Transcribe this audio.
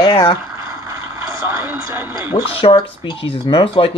Yeah. Science and nature. Which shark species is most likely